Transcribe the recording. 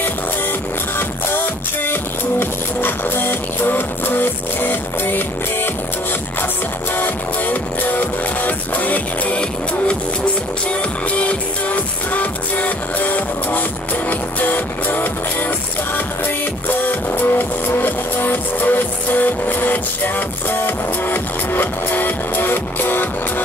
And not a dream. I let your voice carry me outside my window lies waiting. Sing to me so soft and low, beneath the moon and starry glow. Lover's voice the night shall flow. While I look out.